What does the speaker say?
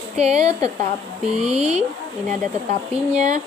Oke, tetapi ini ada tetapinya.